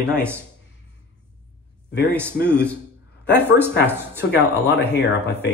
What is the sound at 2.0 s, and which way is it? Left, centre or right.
Speech, centre.